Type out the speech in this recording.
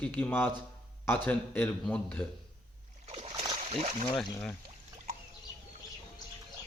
কি কি মাছ আছেন এর মধ্যে। এই নড়াস না।